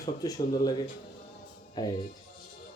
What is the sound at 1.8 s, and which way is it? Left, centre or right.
Speech, centre.